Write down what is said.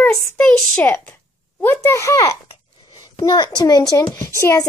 A spaceship! What the heck? Not to mention, she has